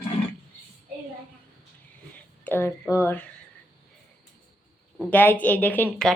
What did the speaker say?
তারপর গাইজ, এই দেখেন।